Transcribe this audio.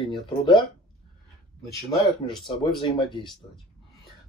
Труда начинают между собой взаимодействовать.